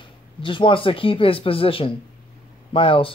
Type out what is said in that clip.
Just wants to keep his position. Miles.